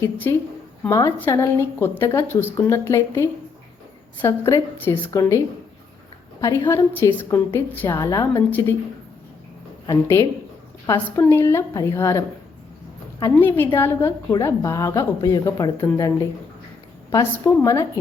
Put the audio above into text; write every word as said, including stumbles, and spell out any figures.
ఇచ్చి మా ఛానల్ని కొత్తగా చూసుకున్నట్లయితే సబ్స్క్రైబ్ చేసుకోండి. పరిహారం చేసుకుంటే చాలా మంచిది. అంటే పసుపు నీళ్ళ పరిహారం అన్ని విధాలుగా కూడా బాగా ఉపయోగపడుతుందండి. పసుపు మన.